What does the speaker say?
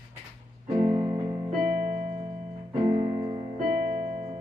(no speech)